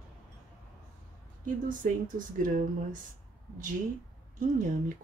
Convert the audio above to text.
E 200 gramas de inhame.